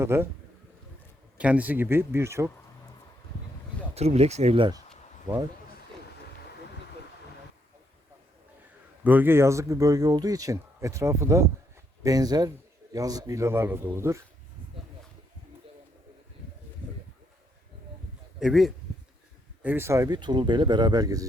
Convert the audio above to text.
Da kendisi gibi birçok triplex evler var. Bölge yazlık bir bölge olduğu için etrafı da benzer yazlık villalarla doludur. Evi sahibi Tuğrul Bey'le beraber gezeceğiz.